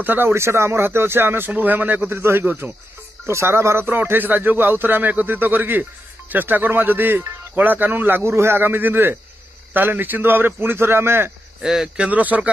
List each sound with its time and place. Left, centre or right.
0.0 s a man's voice: right
0.3 s a man's voice: right
2.0 s a man's voice: right
8.2 s a man's voice: right
11.6 s speech: centre
12.1 s a man's voice: right